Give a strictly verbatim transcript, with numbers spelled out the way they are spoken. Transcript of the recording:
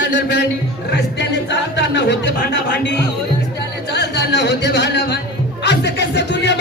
भांडी. रस्त्याने चालताना होते भांडा भांडी. रस्त्याने चालताना होते भांडा भांडी. असं कसं दुनिया.